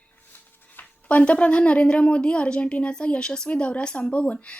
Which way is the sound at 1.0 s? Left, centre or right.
Left.